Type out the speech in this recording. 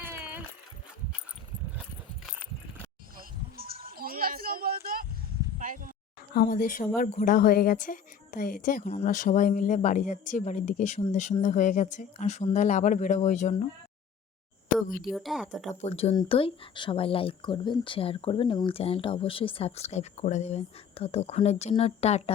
আমাদের সবার ঘোরা হয়ে গেছে, তাই এই যে এখন আমরা সবাই মিলে বাড়ি যাচ্ছি। বাড়ির দিকে সন্ধে সন্ধে হয়ে গেছে, কারণ সন্ধ্যাবেলা আবার বেরোবো ওই জন্য। তো ভিডিওটা এতটা পর্যন্তই। সবাই লাইক করবেন, শেয়ার করবেন এবং চ্যানেলটা অবশ্যই সাবস্ক্রাইব করে দেবেন। ততক্ষণের জন্য টাটা।